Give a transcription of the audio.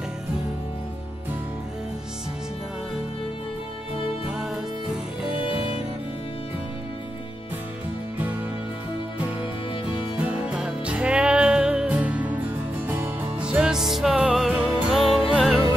End. This is not the end. I can just for a moment.